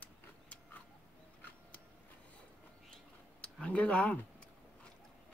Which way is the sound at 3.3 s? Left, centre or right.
Left.